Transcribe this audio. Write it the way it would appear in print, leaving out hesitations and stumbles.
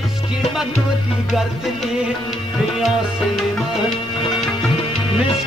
مسکی من ودی گردنی پیاس من.